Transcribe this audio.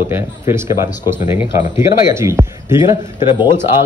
होते हैं, फिर इसके बाद इसको उसमें देंगे खाना, ठीक है ना भाई? अच्छी ठीक है ना, तेरे बॉल्स आ।